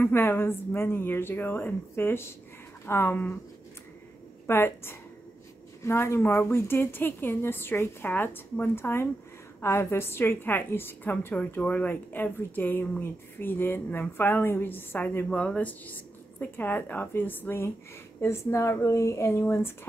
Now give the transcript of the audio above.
That was many years ago, and fish. But not anymore. We did take in a stray cat one time. The stray cat used to come to our door like every day, and we'd feed it. And then finally we decided, well, let's just keep the cat. Obviously, it's not really anyone's cat.